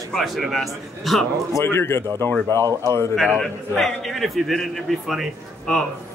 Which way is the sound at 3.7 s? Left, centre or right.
Centre.